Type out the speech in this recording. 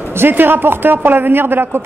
J'ai été rapporteur pour l'avenir de la coopération.